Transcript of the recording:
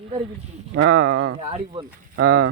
ఆడికి పోను.